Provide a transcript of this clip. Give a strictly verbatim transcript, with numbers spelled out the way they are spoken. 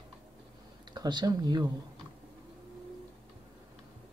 Karşıya mı? Yok.